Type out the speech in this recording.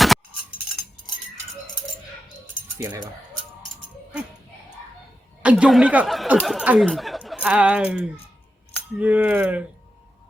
เสียงอะไรวะ ไอ้ยุงนี่ก็เออเออ เย้